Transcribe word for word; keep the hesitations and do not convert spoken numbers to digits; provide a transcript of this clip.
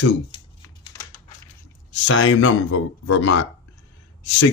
Two. Same number for Vermont. Six.